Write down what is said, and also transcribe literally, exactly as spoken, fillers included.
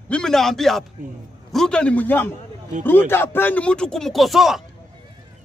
Mimi naambia hapa, Ruto ni mnyama. Ruto hapendi mtu kumkosoa.